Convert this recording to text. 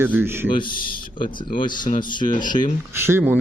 Следующий. Ось у нас шим. Шим, он.